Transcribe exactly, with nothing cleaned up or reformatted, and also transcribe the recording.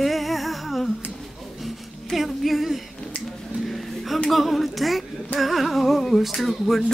Yeah, hear the music. I'm gonna take my horse to a